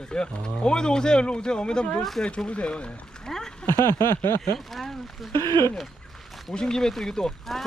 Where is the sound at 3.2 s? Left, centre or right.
Centre.